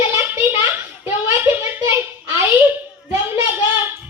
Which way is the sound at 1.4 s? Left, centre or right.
Right.